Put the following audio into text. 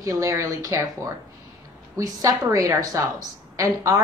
Particularly care for. We separate ourselves and our